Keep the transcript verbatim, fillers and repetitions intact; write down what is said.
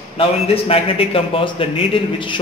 Now in this magnetic compass, the needle which